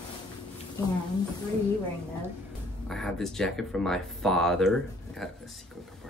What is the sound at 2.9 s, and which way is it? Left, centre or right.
Speech, centre.